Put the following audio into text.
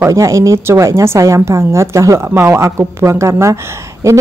Pokoknya ini cueknya sayang banget kalau mau aku buang, karena ini.